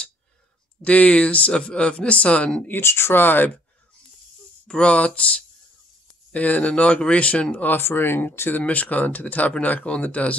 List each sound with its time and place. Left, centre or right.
0.8 s speech: left
2.8 s speech: left
4.6 s speech: left
6.3 s speech: left
7.7 s speech: left
8.6 s speech: left